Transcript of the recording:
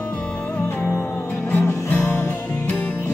(no speech)